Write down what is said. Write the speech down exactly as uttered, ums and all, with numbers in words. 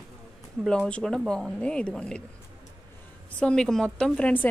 Blouse కూడా బాగుంది. ఇదిగోండి ఇది. సో మీకు మొత్తం ఫ్రెండ్స్.